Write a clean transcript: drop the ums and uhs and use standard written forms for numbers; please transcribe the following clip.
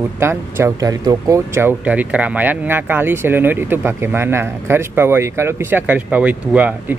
Hutan, jauh dari toko, jauh dari keramaian, ngakali solenoid itu bagaimana. Garis bawahi, kalau bisa garis bawahi 2,